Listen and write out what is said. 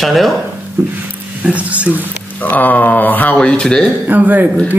Channel. Nice to see you. How are you today? I'm very good.